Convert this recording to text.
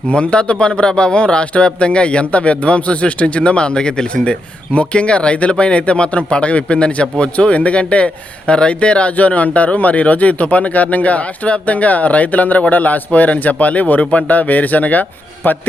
మొంథా తుఫాను ప్రభావం రాష్ట్ర వ్యాప్తంగా ఎంత విధ్వంసం సృష్టించిందో మనందరికీ తెలిసిందే. ముఖ్యంగా రైతులపైన అయితే మాత్రం పడగ విప్పిందని చెప్పవచ్చు. ఎందుకంటే రైతే రాజు అని అంటారు. మరి ఈరోజు ఈ తుఫాను కారణంగా రాష్ట్ర వ్యాప్తంగా రైతులందరూ కూడా లాసిపోయారని చెప్పాలి. వరి పంట, వేరుశనగ, పత్తి.